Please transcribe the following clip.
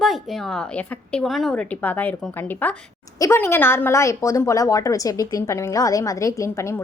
எஃபெக்டிவான ஒரு டிப்பாக தான் இருக்கும் கண்டிப்பாக. இப்போ நீங்கள் நார்மலாக எப்போதும் போல் வாட்டர் வச்சு எப்படி க்ளீன் பண்ணுவீங்களோ அதே மாதிரியே க்ளீன் பண்ணி.